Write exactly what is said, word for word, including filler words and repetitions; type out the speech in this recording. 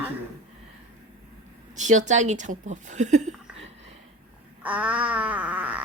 쥐어짜기 창법. 아.